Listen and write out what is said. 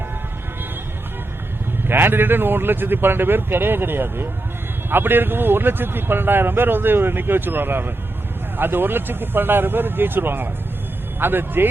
Candidate 1,12,000 பேர் கிடையவே கிடையாது. அப்படி இருக்கும்போது 1,12,000 பேர் வந்து இவர் நிற்க வச்சுருவாரு. அந்த 1,12,000 பேர் ஜெயிச்சிருவாங்களா? அந்த.